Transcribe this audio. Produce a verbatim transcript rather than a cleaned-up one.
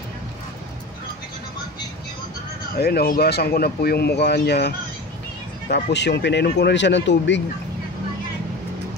Ayun, nahugasan ko na po yung mukha niya. Tapos yung pinainom ko na rin siya ng tubig.